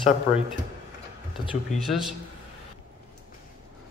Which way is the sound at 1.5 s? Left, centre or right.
Centre.